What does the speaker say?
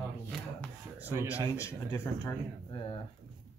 So change a different target? Yeah.